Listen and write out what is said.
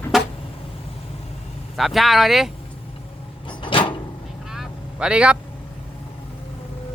สามชาหน่อยดิ สวัสดีครับ